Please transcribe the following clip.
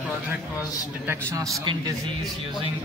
Project was detection of skin disease using